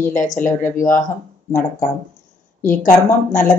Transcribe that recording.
ചിലവരുടെ വിവാഹം നടക്കാം. ഈ കർമ്മം നല്ല.